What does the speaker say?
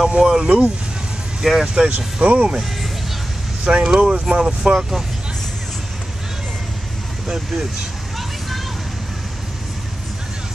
More loot. Gas station booming. St. Louis, motherfucker. Look at that bitch.